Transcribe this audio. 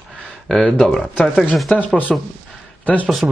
Dobra, także w ten sposób.